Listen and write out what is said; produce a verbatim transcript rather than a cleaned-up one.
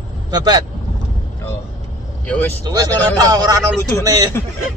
Babat. Oh. Ya wis. Wis ngono tok, ora ono lucune.